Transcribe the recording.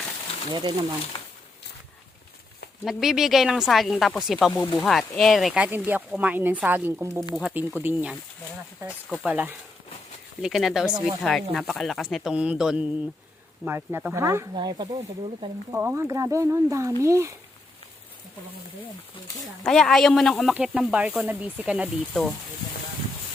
Ere naman. Nagbibigay ng saging tapos ipabubuhat. Ere, kahit hindi ako kumain ng saging, kung bubuhatin ko din yan. Meron na sa Diyos ko pala. Halika na daw, sweetheart. Napakalakas nitong Don Mark na to, ha? Marami pa doon, sa dulo, tanim ko. Oo nga, grabe, ano, ang dami. Kaya ayaw mo nang umakyat ng barko na busy ka na dito.